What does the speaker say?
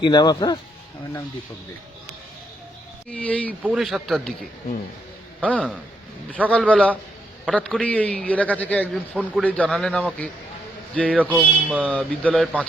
কি নাম আপনার? আমার নাম দীপক দে। এই 6:45টার দিকে, হ্যাঁ, সকালবেলা হঠাৎ করেই এই এলাকা থেকে একজন ফোন করে জানালেন আমাকে যে এরকম বিদ্যালয়ের 5